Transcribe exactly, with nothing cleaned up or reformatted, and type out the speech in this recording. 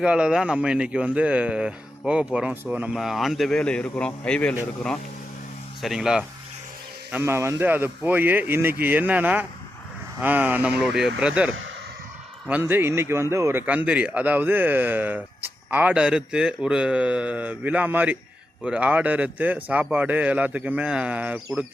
தர்கால தான் நம்ம இன்றைக்கி வந்து போக போகிறோம். ஸோ நம்ம ஆன் the வேல இருக்கிறோம், ஹைவேல இருக்கிறோம், சரிங்களா? நம்ம வந்து அது போய் இன்றைக்கி என்னென்னா, நம்மளுடைய பிரதர் வந்து இன்றைக்கி வந்து ஒரு கந்திரி, அதாவது ஆடு அறுத்து ஒரு விழா மாதிரி ஒரு ஆடு அறுத்து சாப்பாடு எல்லாத்துக்குமே கொடுத்து.